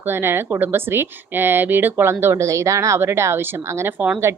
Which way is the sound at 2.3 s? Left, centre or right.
Right.